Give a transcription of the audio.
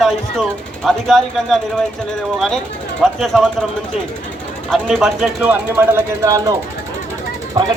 ఇస్తూ అధికారికంగా నిర్వహించలేదేమో కానీ వచ్చే సంవత్సరం నుంచి అన్ని బడ్జెట్లు అన్ని మండల కేంద్రాల్లో.